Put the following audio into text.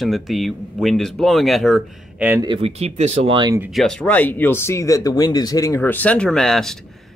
That the wind is blowing at her, and if we keep this aligned just right, you'll see that the wind is hitting her center mast.